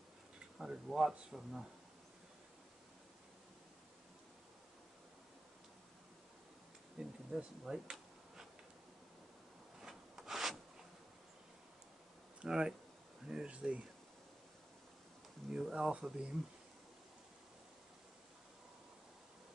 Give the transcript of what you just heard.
100 watts from the incandescent light. Alright, here's the new AlphaBeam.